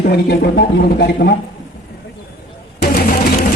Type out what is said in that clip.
ಕೇಳ್ಕೊಳ್ತಾ ಈ ಒಂದು ಕಾರ್ಯಕ್ರಮ.